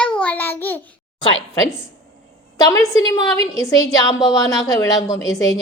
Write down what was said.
உலகு. Hi friends, Tamil சினிமாவின் இசை ஜாம்பவானாக விளங்கும் இசை.